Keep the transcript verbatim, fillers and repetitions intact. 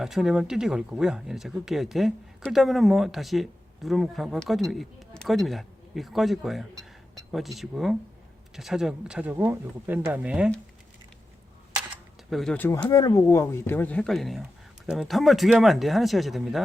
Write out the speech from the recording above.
충전되면 띠디 걸 거고요. 얘는 자, 끌게요. 이제 끌다면은 뭐 다시 누르면 바로 꺼집니다. 꺼집니다. 이렇게 꺼질 거예요. 꺼지시고, 자, 찾아, 찾아고 요거 뺀 다음에, 자, 빼고 지금 화면을 보고 하고 있기 때문에 좀 헷갈리네요. 그 다음에 한 번 두 개 하면 안 돼요. 하나씩 하셔야 됩니다.